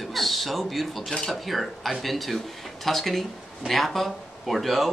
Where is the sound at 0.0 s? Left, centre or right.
Centre.